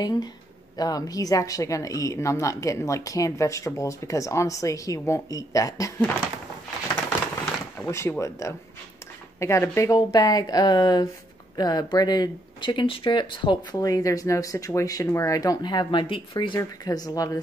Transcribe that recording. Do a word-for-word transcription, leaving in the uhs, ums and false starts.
Um, he's actually gonna eat, and I'm not getting like canned vegetables because honestly, he won't eat that. I wish he would though. I got a big old bag of uh, breaded chicken strips. Hopefully there's no situation where I don't have my deep freezer, because a lot of the